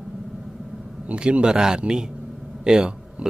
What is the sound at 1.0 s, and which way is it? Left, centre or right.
A man's voice, right.